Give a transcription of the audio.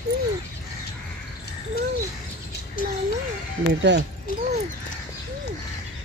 बेटा।